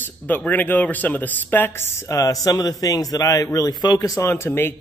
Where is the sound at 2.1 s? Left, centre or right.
Left.